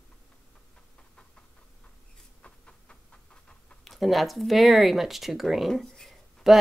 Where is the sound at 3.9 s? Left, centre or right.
Centre.